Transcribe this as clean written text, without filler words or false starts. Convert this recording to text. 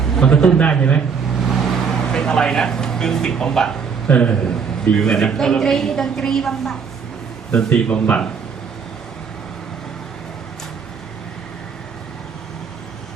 มันกระตุ้นได้ใช่ไหม เป็นอะไรนะ music บำบัด เออ ดีเหมือนกันนะ ดนตรีบำบัด ดนตรีบำบัด